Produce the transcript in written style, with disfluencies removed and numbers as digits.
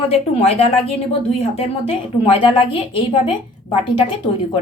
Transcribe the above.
মধ্যে একটু ময়দা লাগিয়ে নেব, দুই হাতের মধ্যে একটু ময়দা লাগিয়ে এইভাবে বাটিটাকে তৈরি করে।